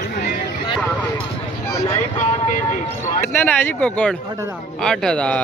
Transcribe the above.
کتنے نا ہے جی ککڑ؟ 8000۔ 8000۔